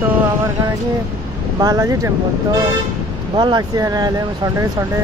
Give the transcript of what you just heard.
ତ ଆମର କାଣା କି ବାଲାଜୀ ଟେମ୍ପଲ୍, ତ ଭଲ୍ ଲାଗ୍ସି ହେନେ ହେଲେ। ମୁଇଁ ସଣ୍ଡେ ସଣ୍ଡେ।